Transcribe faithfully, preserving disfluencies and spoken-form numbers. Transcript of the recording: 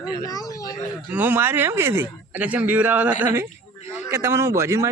હું માર્યું એમ કે છે? એટલે ચેમ બીવરાવો હતા તમે કે તમને હું બોજીને?